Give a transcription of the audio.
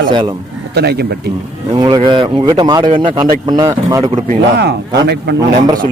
சேலம். முத்தநாயக்கன்பட்டி. உங்களுக்கு உங்ககிட்ட மாடு வேணும்னா கான்டாக்ட் பண்ணால் மாடு கொடுப்பீங்களா? கான்டாக்ட் பண்ணா. உங்கள் நம்பர்.